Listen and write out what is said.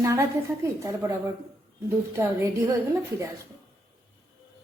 নাড়াতে থাকি, তারপর আবার দুধটা রেডি হয়ে গেলে ফিরে আসবো।